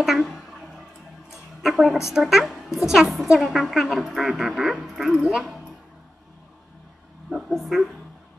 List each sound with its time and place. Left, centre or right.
0.0 s a sound: centre
2.1 s speech: centre
5.4 s music: centre
7.2 s speech: centre